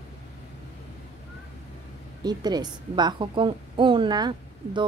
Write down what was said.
Y 3. Bajo con 1, 2.